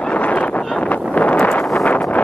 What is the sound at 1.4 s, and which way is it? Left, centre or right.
Wind noise, left.